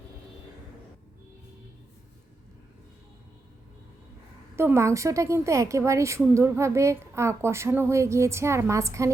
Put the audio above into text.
তো মাংসটা কিন্তু একেবারে সুন্দরভাবে কষানো হয়ে গিয়েছে, আর মাঝখানে।